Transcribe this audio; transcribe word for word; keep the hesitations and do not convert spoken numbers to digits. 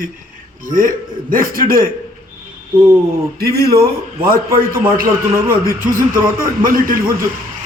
రే next day ఓ టీవీలో వాజ్పేయితో మాట్లాడుతున్నారు. అది చూసిన తర్వాత మళ్ళీ టెలిఫోన్.